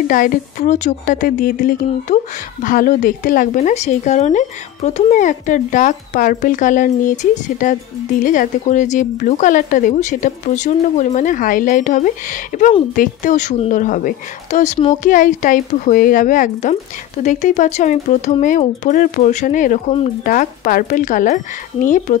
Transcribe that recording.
Direct পুরো চোখটাতে দিয়ে দিলে কিন্তু ভালো দেখতে লাগবে না, সেই কারণে প্রথমে একটা dark purple colour নিয়েছি, সেটা দিলে যাতে করে যে ব্লু কালারটা দেবো সেটা প্রচণ্ড পরিমাণে হাইলাইট হবে এবং দেখতেও সুন্দর হবে। তো smoky I type হয়ে যাবে একদম। তো দেখতেই পাচ্ছ আমি প্রথমে উপরের পোর্শনে এরকম dark purple colour নিয়ে।